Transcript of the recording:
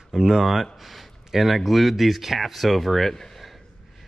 I'm not. And I glued these caps over it.